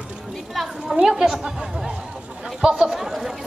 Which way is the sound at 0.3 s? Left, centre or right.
Centre.